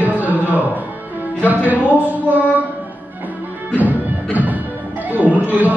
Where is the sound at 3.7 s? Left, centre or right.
Right.